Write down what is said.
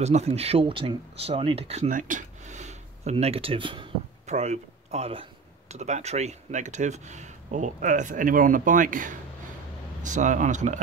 There's nothing shorting, so I need to connect the negative probe either to the battery negative or earth anywhere on the bike. So I'm just going to